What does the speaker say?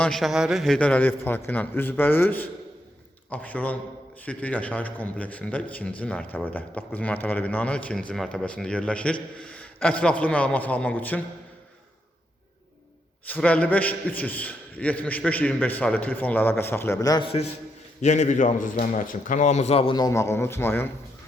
Şəhəri Heydər Əliyev parkı ilə üzbəüz Abşeron City yaşayış kompleksində ikinci mərtəbədə, 9 mərtəbəli binanın ikinci mərtəbəsində yerləşir. Ətraflı məlumat almaq üçün 055 375 25 saylı telefonla əlaqə saxlaya bilərsiniz. Yeni videomuzu izləmək üçün kanalımıza abunə olmağı unutmayın.